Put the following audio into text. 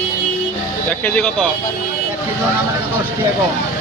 এক কেজি কত? এক কেজি আমার 10 টাকা কম।